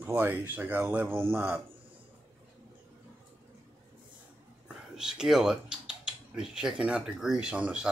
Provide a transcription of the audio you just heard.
Place. I gotta level them up. Skillet is checking out the grease on the side.